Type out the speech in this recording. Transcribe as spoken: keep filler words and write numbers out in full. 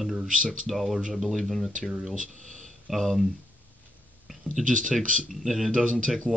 Under six dollars, I believe, in materials. Um, it just takes, and it doesn't take long.